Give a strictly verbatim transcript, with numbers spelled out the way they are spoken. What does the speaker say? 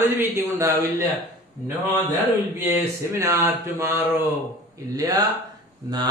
Meeting ഉണ്ടാവില്ല. No, there will be a seminar tomorrow. ഇല്ല.